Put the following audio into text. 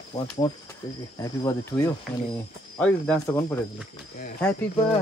Once more happy birthday to you. अनि अलिकति dance त गर्नु पऱ्यो। ह्याप्पी।